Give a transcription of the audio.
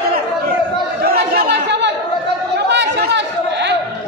शाबाश शाबाश शाबाश शाबाश।